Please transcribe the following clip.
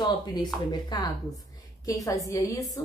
Shopping nem supermercados? Quem fazia isso?